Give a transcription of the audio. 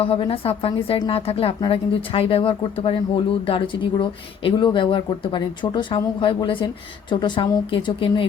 হবে না। সাফ ফাঙ্গিসাইড না থাকলে আপনারা কিন্তু ছাই ব্যবহার করতে পারেন, হলুদ, দারুচিনি গুঁড়ো এগুলোও ব্যবহার করতে পারেন। ছোট শামুক হয় বলেছেন, ছোট শামুক, কেঁচো কেন।